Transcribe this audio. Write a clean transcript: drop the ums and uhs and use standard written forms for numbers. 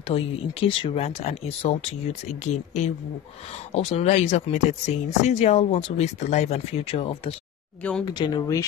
You in case you rant and insult youths again. Ewu. Also, another user commented saying, since you all want to waste the life and future of the young generation.